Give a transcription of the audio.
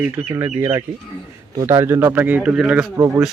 YouTube চ্যানেলে দিয়ে রাখি। তো তার জন্য আপনাকে ইউটিউব চ্যানেলটাকে পুরোপুরি।